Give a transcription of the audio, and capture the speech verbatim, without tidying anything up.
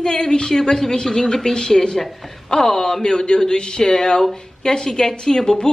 Vestido com esse vestidinho de princesa. Oh, meu Deus do céu. Que a chiquetinha, Bubu.